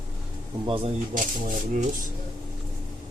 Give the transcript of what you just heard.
Bazen iyi basmayabiliyoruz.